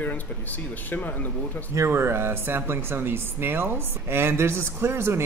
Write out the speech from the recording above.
But you see the shimmer in the water. Here we're sampling some of these snails, and there's this clear